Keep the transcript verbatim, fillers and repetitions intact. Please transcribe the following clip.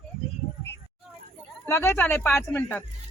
लगेच आले पाच मिनिटात.